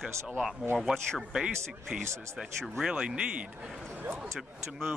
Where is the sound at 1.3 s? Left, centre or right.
Centre.